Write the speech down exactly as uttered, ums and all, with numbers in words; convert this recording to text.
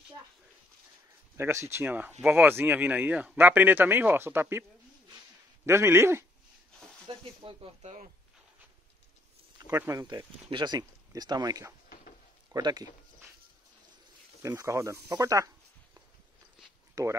Pega a fitinha lá. Vovozinha vindo aí, ó. Vai aprender também, vó? Soltar pipa? Deus me livre. Daqui pode cortar. Corta mais um teco. Deixa assim. Desse tamanho aqui, ó. Corta aqui. Pra não ficar rodando. Pode cortar. Torar.